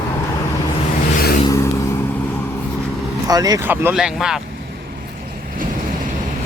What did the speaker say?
ตอนนี้ขับรถแรงมาก